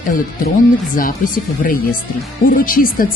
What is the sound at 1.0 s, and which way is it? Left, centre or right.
A woman's voice, left.